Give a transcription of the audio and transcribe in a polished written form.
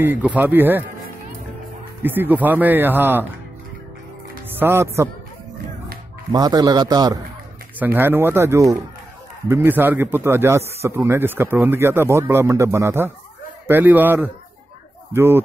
गुफा भी है। इसी गुफा में यहाँ 7 माह तक लगातार संघायन हुआ था, जो बिंबिसार के पुत्र अजात शत्रु ने जिसका प्रबंध किया था। बहुत बड़ा मंडप बना था। पहली बार जो